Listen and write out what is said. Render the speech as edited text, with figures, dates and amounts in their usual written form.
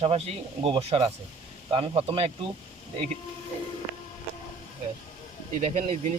পাশাপাশি গোবর সার আছে। তো আমি প্রথমে একটু এই দেখেন এই জিনিস।